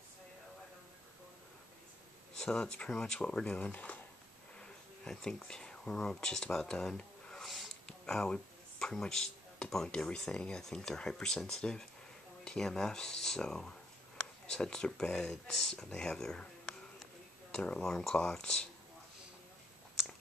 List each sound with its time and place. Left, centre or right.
2.3 s a sound: centre
2.9 s speech: centre; by 4.0 s left
4.6 s sniff: centre
5.5 s speech: centre
7.4 s a sound: centre
9.8 s speech: centre
17.5 s speech: centre
17.8 s speech: centre